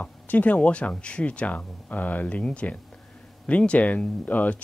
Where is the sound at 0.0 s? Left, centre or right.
Left.